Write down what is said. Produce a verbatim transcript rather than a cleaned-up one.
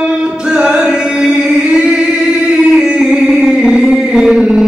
ممترين.